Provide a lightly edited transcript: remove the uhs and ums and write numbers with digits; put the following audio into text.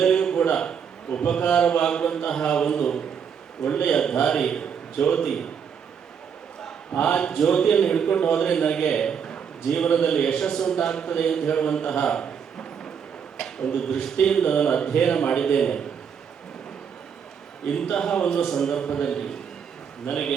ಎಲ್ಲರಿಗೂ ಕೂಡ ಉಪಕಾರವಾಗುವಂತಹ ಒಂದು ಒಳ್ಳೆಯ ದಾರಿ, ಜ್ಯೋತಿ. ಆ ಜ್ಯೋತಿಯನ್ನು ಹಿಡ್ಕೊಂಡು ಹೋದರೆ ನನಗೆ ಜೀವನದಲ್ಲಿ ಯಶಸ್ಸು ಉಂಟಾಗ್ತದೆ ಅಂತ ಹೇಳುವಂತಹ ಒಂದು ದೃಷ್ಟಿಯಿಂದ ನಾನು ಅಧ್ಯಯನ ಮಾಡಿದ್ದೇನೆ. ಇಂತಹ ಒಂದು ಸಂದರ್ಭದಲ್ಲಿ ನನಗೆ.